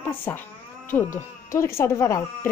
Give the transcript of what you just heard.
Passar tudo que sai do varal.